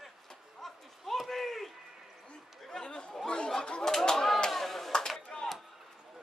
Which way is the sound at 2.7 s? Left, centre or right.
Left.